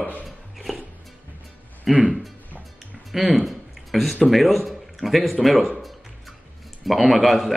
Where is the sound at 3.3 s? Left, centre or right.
Centre.